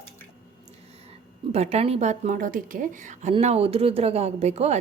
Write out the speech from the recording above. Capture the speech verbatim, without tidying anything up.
ಬಟಾಣಿ ಬಾತ್ ಮಾಡೋದಕ್ಕೆ ಅನ್ನ ಉದುರುದ್ರಾಗ ಆಗಬೇಕು.